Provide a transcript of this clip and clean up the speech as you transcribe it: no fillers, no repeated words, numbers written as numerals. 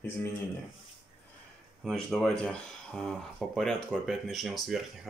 изменения. Значит, давайте по порядку опять начнем с верхних.